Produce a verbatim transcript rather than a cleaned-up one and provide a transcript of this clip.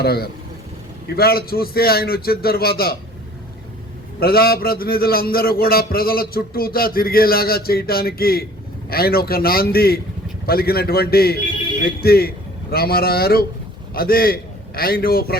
గారు. ఇవాళ చూస్తే ఆయన వచ్చిన తర్వాత ప్రజాప్రతినిధులందరూ కూడా ప్రజల చుట్టూతా తిరిగేలాగా చేయటానికి ఆయన ఒక నాంది పలికినటువంటి వ్యక్తి రామారావు గారు. అదే ఆయన ఒక.